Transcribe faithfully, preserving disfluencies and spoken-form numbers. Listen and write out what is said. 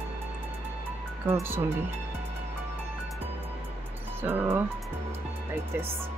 Curves only. So like this.